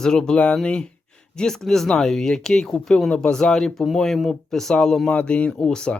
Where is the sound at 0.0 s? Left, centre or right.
Centre.